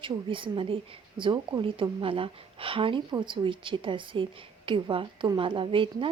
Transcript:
24मध्ये जो कोणी तुम्हाला हानी पोचवू इच्छित असेल किंवा तुम्हाला वेदना.